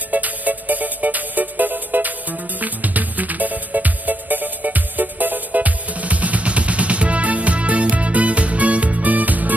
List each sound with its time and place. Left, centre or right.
0.1 s music: right